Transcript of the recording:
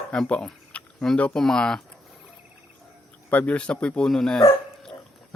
Ayan po. Yun daw po mga 5 years na po yung puno na yan.